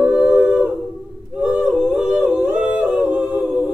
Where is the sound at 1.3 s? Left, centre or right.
Centre.